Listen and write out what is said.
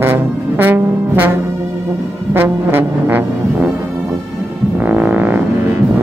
(no speech)